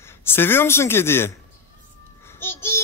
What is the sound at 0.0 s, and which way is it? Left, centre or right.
A man's voice, centre.